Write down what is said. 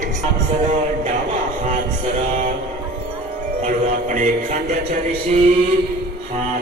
हात सरळ, डावा हात सरळ, हळूवारपणे खांद्याच्या दिशेत हात.